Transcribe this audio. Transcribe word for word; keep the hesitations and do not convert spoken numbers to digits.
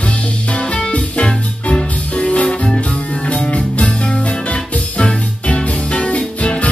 (no speech)